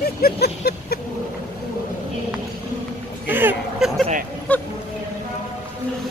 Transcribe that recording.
Oke, selesai.